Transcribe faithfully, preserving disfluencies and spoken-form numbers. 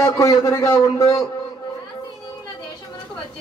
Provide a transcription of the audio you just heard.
ఎదురుగా ఉండు. గెరాసేనీయుల దేశమునకు.